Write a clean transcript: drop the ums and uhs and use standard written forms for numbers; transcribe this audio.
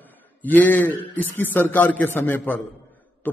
ये इसकी सरकार के समय पर। तो।